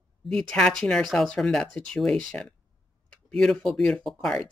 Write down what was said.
detaching ourselves from that situation. Beautiful, beautiful cards.